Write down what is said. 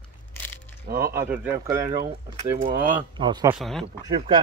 No, a to drzewka leżą z tyłu, o. O, smaczne, nie? Tu pokrzywka.